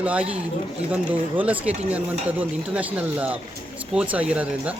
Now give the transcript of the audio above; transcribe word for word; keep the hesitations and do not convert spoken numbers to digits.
ಆಗಿ ಇದು ಇದೊಂದು ರೋಲರ್ ಸ್ಕೇಟಿಂಗ್ ಅನ್ನುವಂಥದ್ದು ಒಂದು ಇಂಟರ್ನ್ಯಾಷನಲ್ ಸ್ಪೋರ್ಟ್ಸ್ ಆಗಿರೋದ್ರಿಂದ.